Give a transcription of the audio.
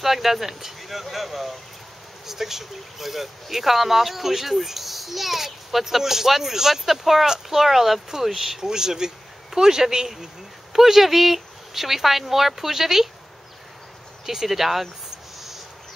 Slug doesn't. We don't have a distinction like that. You call them all puges? What's the plural of puž? Puževi. Puževi. Mm-hmm. Puževi. Should we find more puževi? Do you see the dogs?